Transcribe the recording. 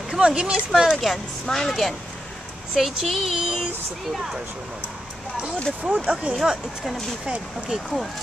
Come on, give me a smile again. Smile again. Say cheese. Oh, the food? Okay, oh, it's gonna be fed. Okay, cool.